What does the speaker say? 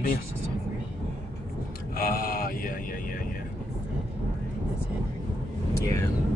Ah, yeah. Yeah.